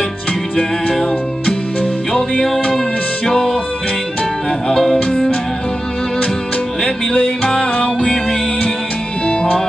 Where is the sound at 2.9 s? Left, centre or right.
Left.